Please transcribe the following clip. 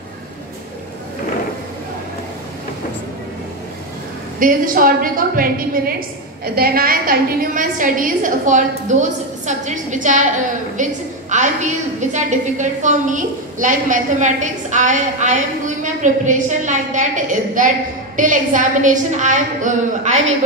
There is a short break of 20 minutes. Then I continue my studies for those subjects which I feel which are difficult for me, like mathematics. I am doing my preparation like that till examination I am able.